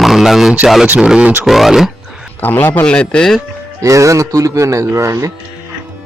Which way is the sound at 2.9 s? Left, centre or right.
Centre.